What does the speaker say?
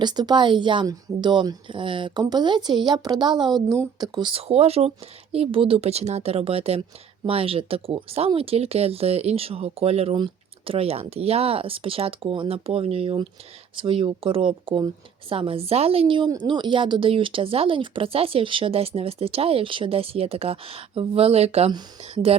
Приступаю я до композиції, я продала одну таку схожу і буду починати робити майже таку саму, тільки з іншого кольору троянд. Я спочатку наповнюю свою коробку саме зеленню. Ну, я додаю ще зелень в процесі, якщо десь не вистачає, якщо десь є така велика дира.